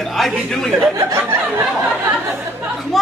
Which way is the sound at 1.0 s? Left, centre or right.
Right.